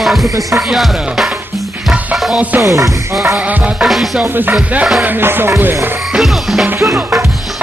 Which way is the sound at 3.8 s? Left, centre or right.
Centre.